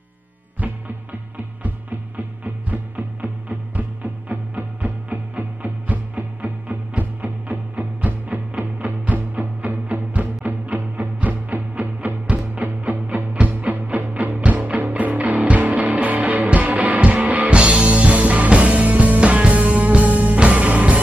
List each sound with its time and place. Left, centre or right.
2.1 s music: right